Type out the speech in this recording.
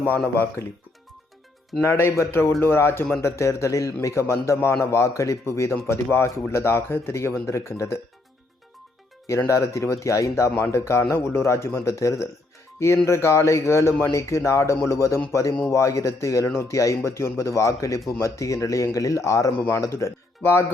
வாக்களிப்பு. நடைபெற்ற உள்ளூராட்சி மன்ற தேர்தலில் மிக மந்தமான வாக்களிப்பு வீதம் பதிவாகியுள்ளதாக தெரிய வந்திருக்கின்றது. 2025ஆம் ஆண்டுக்கான உள்ளூராட்சி மன்ற தேர்தல் இன்று காலை 7 மணிக்கு நாடு முழுவதும் 13,759 வாக்களிப்பு மத்திய நிலையங்களில் ஆரம்பமானதுடன் வாக்கு